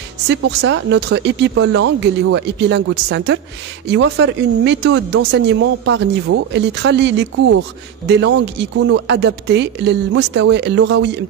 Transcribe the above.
C'est pour ça notre Epipol Lang اللي هو Epi Language Center يوفر une méthode d'enseignement par niveau اللي تخلي les cours des langues يكونوا adaptés للمستوى اللغوي.